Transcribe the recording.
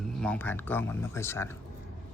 มองผ่านกล้องมันไม่ค่อยชัด